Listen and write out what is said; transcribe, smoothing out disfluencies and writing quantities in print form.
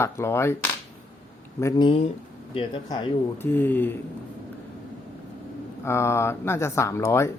ลักร้อย เม็ดนี้เดี๋ยวจะขายอยู่ที่ น่าจะ300